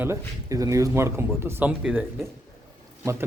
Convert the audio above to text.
ಮೇಲೆ ಇದನ್ನು ಯೂಸ್ ಮಾಡ್ಕೊಬೋದು. ಸಂಪ್ ಇದೆ ಇಲ್ಲಿ. ಮತ್ತು.